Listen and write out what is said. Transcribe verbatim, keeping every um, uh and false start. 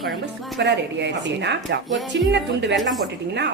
குழம்பு சூப்பரா ரெடி ஆயிடுச்சு. அப்படின்னா ஒரு சின்ன துண்டு வெல்லம் போட்டுட்டீங்கன்னா.